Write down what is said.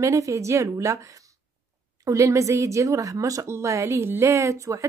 المنافع ديالو ولا المزايا ديالو راه ما شاء الله عليه لا تعد.